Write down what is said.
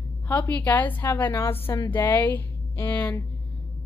Hope you guys have an awesome day, and